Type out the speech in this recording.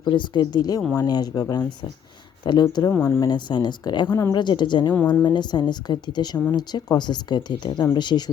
উপরে স্কোয়ার দিলে ওয়ানে আসবে আবার আনসার। তাহলে উত্তরে one minus sine square. এখন আমরা যেটা জানি, one minus sine square theta সমান হচ্ছে cos square theta. তো আমরা সেই।